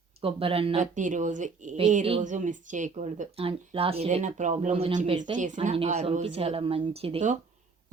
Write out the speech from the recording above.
కొబ్బరన్నం ప్రతిరోజు ఏ రోజు మిస్ చేయకూడదు. లాస్ట్ ఏదైనా ప్రాబ్లం వచ్చి మిస్ భోజనం పెడితే ఆంజనేయ చేసినా ఆ రోజు స్వామికి చాలా మంచిది.